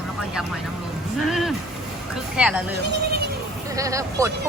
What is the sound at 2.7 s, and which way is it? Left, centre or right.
Speech, right.